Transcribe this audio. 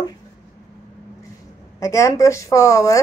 Again, brush forward.